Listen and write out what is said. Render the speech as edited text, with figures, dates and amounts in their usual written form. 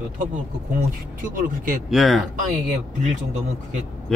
터보 그 고무 튜브를 그렇게 예. 빵빵하게 불릴 정도면 그게.